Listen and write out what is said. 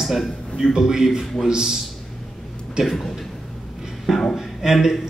That you believe was difficult. Now, and